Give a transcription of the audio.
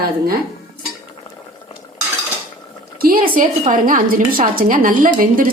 கீரை சேர்த்து பாருங்க, 5 நிமிஷம் ஆச்சுங்க, நல்லா வெந்துருச்சு.